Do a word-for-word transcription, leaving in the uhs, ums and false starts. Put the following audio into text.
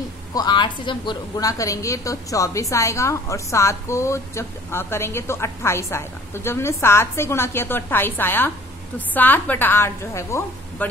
को आठ से जब गुणा करेंगे तो चौबीस आएगा और सात को जब करेंगे तो अट्ठाईस आएगा। तो जब हमने सात से गुणा किया तो अट्ठाईस आया, तो सात बटा आठ जो है वो बड़ी।